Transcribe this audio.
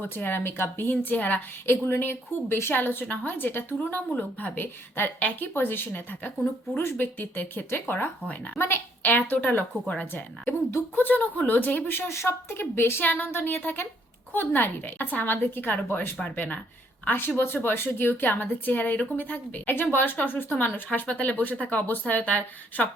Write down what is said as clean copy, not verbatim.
চেহারা, মেকআপবিহীন চেহারা, এগুলো নিয়ে খুব বেশি আলোচনা হয়, যেটা তুলনামূলকভাবে তার একই পজিশনে থাকা কোনো পুরুষ ব্যক্তিত্বের ক্ষেত্রে করা হয় না, মানে এতটা লক্ষ্য করা যায় না। এবং দুঃখজনক হলো যে এই বিষয়ে সব থেকে বেশি আনন্দ নিয়ে থাকেন খোদ নারীরাই। আচ্ছা, আমাদের কি কারো বয়স বাড়বে না? 80 বছর বয়সে গিয়েও কি আমাদের চেহারা এরকমই থাকবে? একজন বয়স্ক অসুস্থ মানুষ হাসপাতালে বসে থাকা অবস্থায় তার সব